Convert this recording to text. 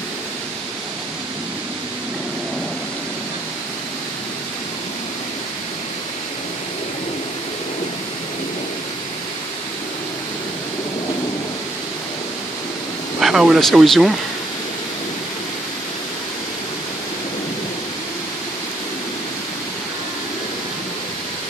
أحاول أسوي زوم.